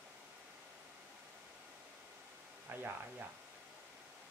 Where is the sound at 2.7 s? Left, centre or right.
Right.